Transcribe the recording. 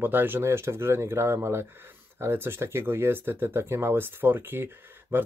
Bodajże, no jeszcze w grze nie grałem, ale coś takiego jest, te takie małe stworki. Bardzo